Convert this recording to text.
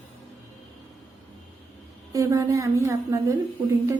এবারে আমি আপনাদের পুডিংটা